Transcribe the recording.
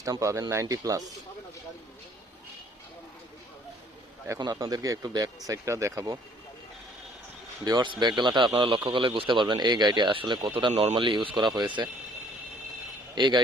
পাবেন 90+। এখন আপনাদেরকে একটু ব্যাক সাইডটা দেখাবো। ভিউয়ার্স, ব্যাকডালাটা আপনারা লক্ষ্য করলে বুঝতে পারবেন এই গাড়িটি আসলে কতটা নর্মালি ইউজ করা হয়েছে। এই গাড়ি।